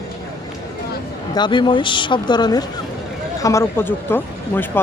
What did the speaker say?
গাভী মহিষ সব ধরনের খামার উপযুক্ত মহিষ পাওয়া।